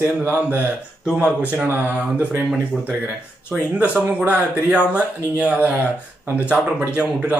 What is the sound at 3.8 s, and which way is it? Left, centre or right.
Speech, right.